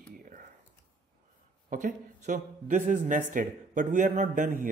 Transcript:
Here. Okay, so this is nested, but we are not done here.